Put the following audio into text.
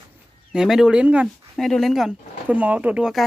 ไหนแม่ดูลิ้นก่อนแม่ดูลิ้นก่อน คุณหมอตรวจดูอาการ